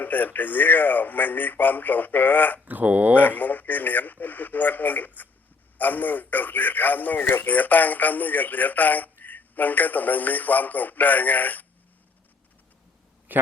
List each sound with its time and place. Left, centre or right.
0.0 s a man's voice: left
2.6 s speech: right
3.2 s a man's voice: left
13.3 s a sound: right